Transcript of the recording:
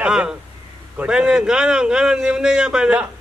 हाँ। पहले गाना, गाना निमने या पहले। ना।